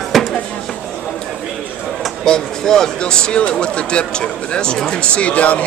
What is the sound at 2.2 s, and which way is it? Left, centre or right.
Speech, centre.